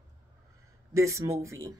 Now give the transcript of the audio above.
this movie.